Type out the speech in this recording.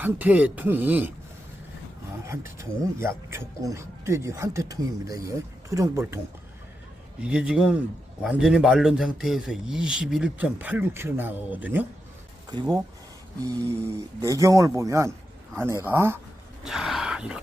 환태통이, 환태통, 약초꾼 흑돼지 환태통입니다. 이게 토종벌통. 이게 지금 완전히 마른 상태에서 21.86kg 나가거든요. 그리고 이 내경을 보면 안에가 자, 이렇게.